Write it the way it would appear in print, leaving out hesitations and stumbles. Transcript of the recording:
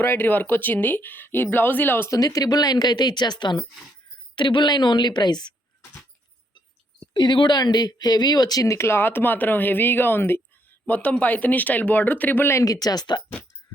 Embroidery work వచ్చింది. ఈ blouse ఇలా వస్తుంది. 999కి అయితే ఇచ్చేస్తాను. 999 only price. ఇది కూడా అండి హెవీ వచ్చింది, క్లాత్ మాత్రం హెవీగా ఉంది. మొత్తం పైతనీ స్టైల్ బార్డర్. 999కి ఇచ్చేస్తా.